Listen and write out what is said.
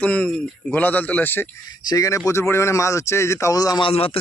নতুন ঘোলা জল চলে এসছে, সেইখানে প্রচুর পরিমাণে মাছ হচ্ছে। এই যে তাপসদা মাছ মারতে।